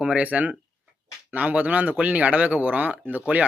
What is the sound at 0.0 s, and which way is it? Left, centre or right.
Speech, right.